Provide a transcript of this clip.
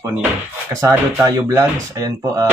Po ni Kasado Tayo Vlogs. Ayan po,